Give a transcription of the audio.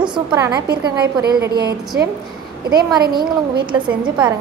சூப்பரான பீர்க்கங்காய் பொரியல் ரெடி ஆயிடுச்சு. இதே மாதிரி நீங்களும் உங்கள் வீட்டில் செஞ்சு பாருங்கள்.